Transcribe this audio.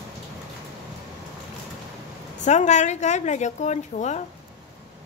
Txhob nqa li ko ib pliag cov kua nchuav.